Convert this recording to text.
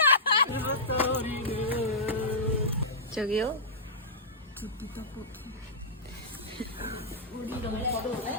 저기요?